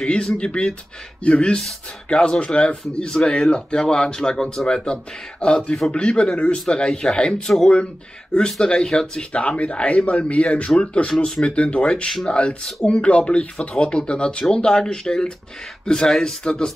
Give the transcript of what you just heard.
Krisengebiet, ihr wisst, Gazastreifen, Israel, Terroranschlag und so weiter, die verbliebenen Österreicher heimzuholen. Österreich hat sich damit einmal mehr im Schulterschluss mit den Deutschen als unglaublich vertrottelte Nation dargestellt. Das heißt, das